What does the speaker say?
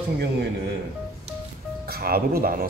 같은 경우에는 가로로 나눠.